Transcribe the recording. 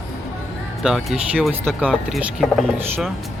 Так, і ще ось така трішки більша.